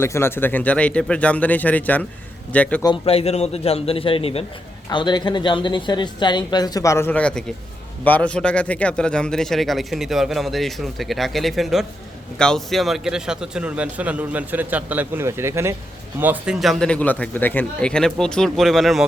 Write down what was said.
Collection আছে। দেখেন, যারা এই টাইপের জামদানি শাড়ি চান, যে একটা কম প্রাইসের মধ্যে জামদানি শাড়ি নেবেন, আমাদের এখানে জামদানি শাড়ির স্টার্টিং প্রাইস হচ্ছে 1200 টাকা থেকে। 1200 টাকা থেকে আপনারা জামদানি শাড়ি কালেকশন নিতে পারবেন আমাদের এই শোরুম থেকে। ঢাকা এলিফেন্ট রোড, গাউসিয়া মার্কেটের সাথে হচ্ছে নূর ম্যানশন, আর নূর ম্যানশনের চারতলায় পূর্ণিমাসের। এখানে মসলিন জামদানিগুলো থাকবে। দেখেন, এখানে প্রচুর পরিমাণের।